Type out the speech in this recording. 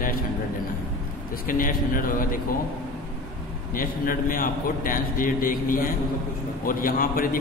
Nearest 100 लेना है। तो इसका नियरेस्ट 100 होगा, देखो नियरेस्ट 100 में आपको टेंस डिजिट देखनी है और यहाँ पर यदि।